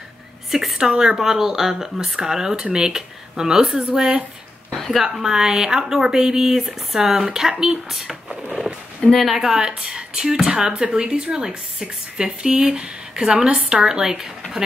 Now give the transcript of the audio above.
$6 bottle of Moscato to make mimosas with. I got my outdoor babies some cat meat. And then I got two tubs. I believe these were like $6.50 because I'm gonna start like